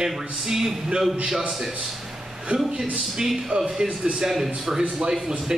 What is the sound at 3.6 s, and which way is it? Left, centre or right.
Speech, centre.